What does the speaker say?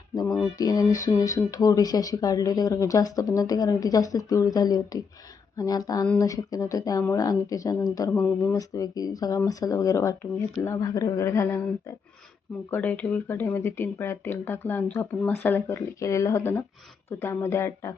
तर मग ती निसून निसून थोडीशी अशी काढली होती, कारण जास्त पण नव्हती, कारण ती जास्तच पिवळी झाली होती आणि आता आणणं शक्य नव्हतं त्यामुळे. आणि त्याच्यानंतर मग मी मस्तपैकी सगळा मसाला वगैरे वाटून घेतला. भाकरी वगैरे झाल्यानंतर मग कढई ठेवली, कढईमध्ये 3 पळ्या तेल टाकलं आणि जो आपण मसाला केलेला होता ना तो त्यामध्ये ॲड टाकला.